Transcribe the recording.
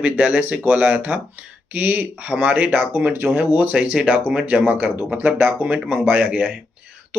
विद्यालय से कॉल आया था कि हमारे डॉक्यूमेंट जो हैं वो सही सही डॉक्यूमेंट जमा कर दो, मतलब डॉक्यूमेंट मंगवाया गया है। तो।